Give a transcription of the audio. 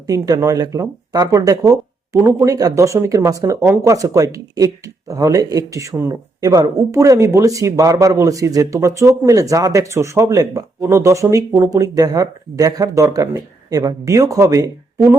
3টা 9 লিখলাম। তারপর দেখো পৌনঃপুনিক আর দশমিকের মাঝখানে অঙ্ক আছে কয়টি? একটি, তাহলে একটি শূন্য। এবার উপরে আমি বলেছি, বারবার বলেছি যে তোমরা চোখ মেলে যা দেখছো সব লিখবা, কোনো দশমিক পৌনঃপুনিক দেখার দরকার নেই। এবার বিয়োগ হবে।